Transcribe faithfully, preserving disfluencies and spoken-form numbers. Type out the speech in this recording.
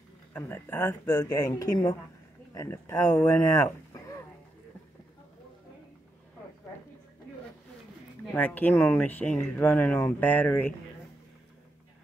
I'm at the hospital getting chemo, and the power went out. My chemo machine is running on battery.